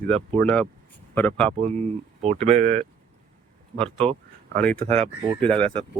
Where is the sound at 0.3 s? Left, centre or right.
Centre.